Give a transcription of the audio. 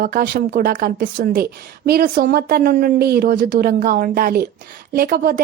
అవకాశం కూడా కనిపిస్తుంది. మీరు సోమతనం నుండి ఈరోజు దూరంగా ఉండాలి. లేకపోతే